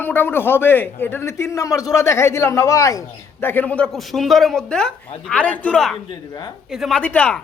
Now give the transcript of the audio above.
মোটামুটি হবে। এটা নিয়ে 3 নম্বর জোড়া দেখাই দিলাম না ভাই। দেখেন বন্ধুরা, খুব সুন্দরের মধ্যে আরেক জোড়া। ডিম দিয়ে দিবে, হ্যাঁ। এই যে মাদিটা।